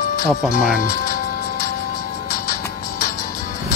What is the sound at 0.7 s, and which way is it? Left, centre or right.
Music, left.